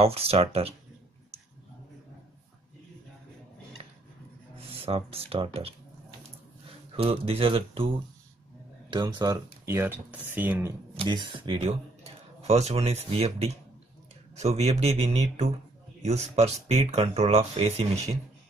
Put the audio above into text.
Softstarter. Soft starter. So these are the two terms are here seen in this video. First one is VFD. So VFD we need to use for speed control of AC machine.